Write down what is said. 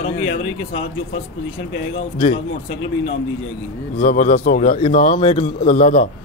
की एवरेज के साथ जो फर्स्ट पोजीशन पे आएगा, उसके साथ मोटरसाइकिल भी इनाम दी जाएगी। ज़बरदस्त हो गया। इनाम एक अल्लाह।